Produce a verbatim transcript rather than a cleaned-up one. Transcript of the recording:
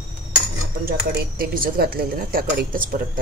आपण ज्या कढईत ते भिजत घातलेले ना त्या कढईतच परत.